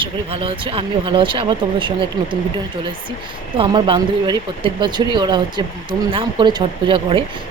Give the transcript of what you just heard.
আশা করি ভালো আছো, আমিও ভালো আছি। আবার তোমাদের সঙ্গে একটা নতুন ভিডিও নিয়ে চলে এসেছি। তো আমার বান্ধবীর বাড়ি প্রত্যেক বছরই ওরা হচ্ছে ধুমধাম করে ছট পূজা করে।